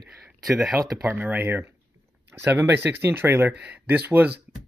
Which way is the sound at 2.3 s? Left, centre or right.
Right.